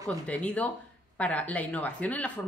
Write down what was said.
Contenido para la innovación en la formación.